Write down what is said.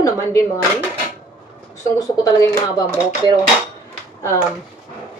Naman din, mga mi. Gustong gusto ko talaga yung mahaba ang buhok. Pero,